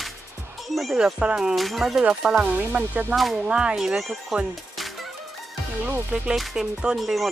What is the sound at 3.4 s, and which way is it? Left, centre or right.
Speech, centre.